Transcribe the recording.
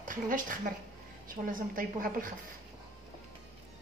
تخلوهاش تخمر، شغل لازم طيبوها بالخف.